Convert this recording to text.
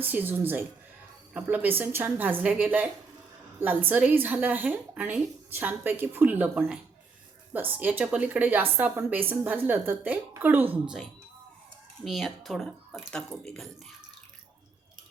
शिजून जाईल. आपलं बेसन छान भाजलं गेलं आहे, लालसरही झालं आहे आणि छानपैकी फुललं पण आहे. बस, याच्या पलीकडे जास्त आपण बेसन भाजलं तर ते कडू होऊन जाईल. मी यात थोडा पत्ताकोबी घालते.